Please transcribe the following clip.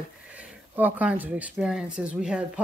All kinds of experiences. We had